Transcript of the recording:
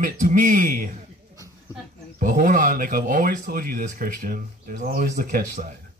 It to me. But hold on, like I've always told you this, Christian, there's always the catch side.